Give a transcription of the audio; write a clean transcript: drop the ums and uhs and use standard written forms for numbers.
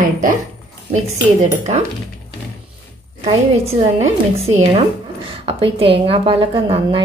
ആയിട്ട് മിക്സ് ചെയ്തെടുക്കാം. കൈ വെച്ച് തന്നെ മിക്സ് ചെയ്യണം. അപ്പോൾ ഈ തേങ്ങാപ്പാലൊക്കെ നന്നായി.